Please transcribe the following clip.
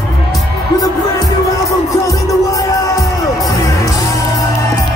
With a brand new album called In the Wild!